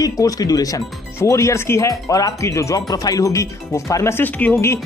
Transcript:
Course की duration 4 years की है और आपकी जो जॉब प्रोफाइल होगी वो फार्मासिस्ट की होगी।